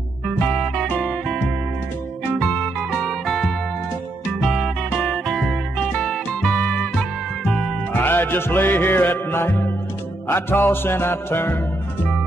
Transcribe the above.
I just lay here at night, I toss and I turn.